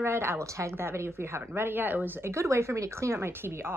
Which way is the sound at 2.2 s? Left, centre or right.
Right.